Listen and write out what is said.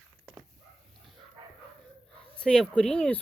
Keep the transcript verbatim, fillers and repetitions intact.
Це я вкорінюю.